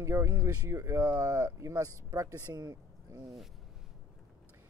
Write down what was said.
Your English, you must practicing.